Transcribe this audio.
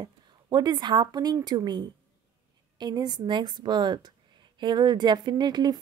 What is happening to me? In his next birth, he will definitely